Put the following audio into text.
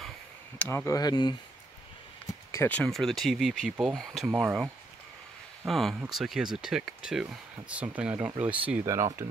I'll go ahead and catch him for the TV people tomorrow. Oh, looks like he has a tick too. That's something I don't really see that often.